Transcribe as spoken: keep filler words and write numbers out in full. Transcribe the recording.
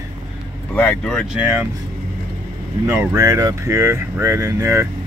Black door jambs. You know, red up here, red in there.